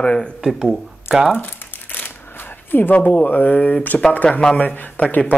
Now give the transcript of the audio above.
Typu K. I w obu przypadkach mamy takie